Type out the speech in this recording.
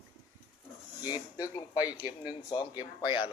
ฉีดตึกลงไปเข็มหนึ่งสองเข็มไปอะ